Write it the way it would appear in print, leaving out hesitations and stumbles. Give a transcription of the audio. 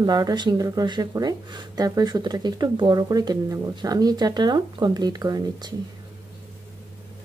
12টা single crochet করে তারপরে সুতোটাকে একটু বড় করে কেটে নেব। আমি এই 4টা রাউন্ড কমপ্লিট করে নিচ্ছি।